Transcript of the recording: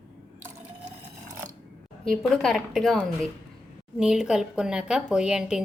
ఇప్పుడు కరెక్ట్గా ఉంది. నీళ్ళు కలుపుకున్నాక పొయ్యి.